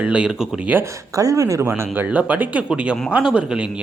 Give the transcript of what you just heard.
இருக்கக்கூடிய கல்வி நிறுவனங்களில் படிக்கக்கூடிய மாணவர்களின்.